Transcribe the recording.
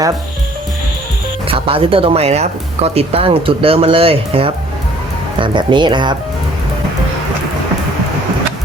ครับ capacitor ตัวใหม่นะครับ ก็ติดตั้งจุดเดิมมันเลยนะครับ แบบนี้นะครับ